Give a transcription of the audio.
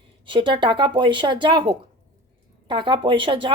সেটা টাকা পয়সা যা হোক, টাকা পয়সা যা।